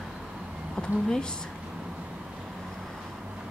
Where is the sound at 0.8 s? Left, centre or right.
Centre.